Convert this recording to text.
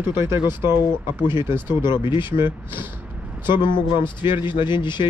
Tutaj tego stołu, a później ten stół dorobiliśmy. Co bym mógł wam stwierdzić na dzień dzisiejszy?